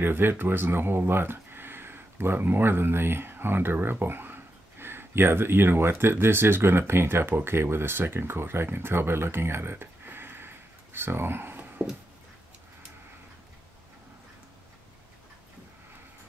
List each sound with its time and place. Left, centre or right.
0.0 s speech: right